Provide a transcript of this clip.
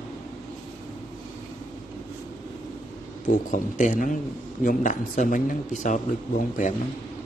ពូក្រុមផ្ទះហ្នឹងខ្ញុំដាក់សើមិញហ្នឹងពិសោធន៍ដូចបងប្រាប់ហ្នឹង។